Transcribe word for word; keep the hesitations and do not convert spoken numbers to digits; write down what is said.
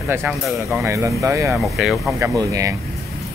T sáu tư là con này lên tới một triệu không trăm mười ngàn.